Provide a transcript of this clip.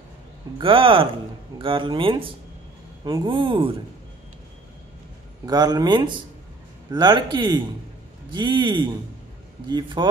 Girl, girl means अंगूर। Girl means लड़की। G, G for.